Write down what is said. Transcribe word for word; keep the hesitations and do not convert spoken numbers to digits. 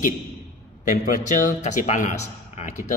Temperature kasih panas. Ha, kita.